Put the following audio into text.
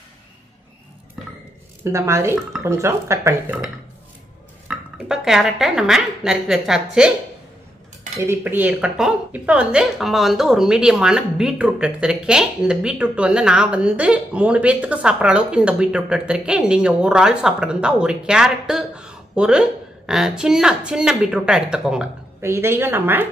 இந்த மாதிரி கொஞ்சம் கட் பண்ணிக்கிடுவோம். இப்போ கேரட்டை நம்ம நறுக்கி வச்சாச்சு. இது இப்படியே இருக்கட்டும். இப்போ வந்து நம்ம வந்து ஒரு மீடியமான பீட்ரூட் எடுத்திருக்கேன். இந்த பீட்ரூட் வந்து நான் வந்து 3 பேர்த்துக்கு சாப்பிட்ற அளவுக்கு இந்த பீட்ரூட் எடுத்திருக்கேன். நீங்கள் ஒரு ஆள் சாப்பிட்றதா ஒரு கேரட்டு ஒரு சின்ன சின்ன பீட்ரூட்டாக எடுத்துக்கோங்க. இப்போ இதையும் நம்ம